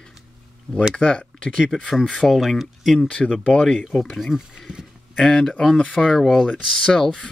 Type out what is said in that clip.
like that to keep it from falling into the body opening. And on the firewall itself,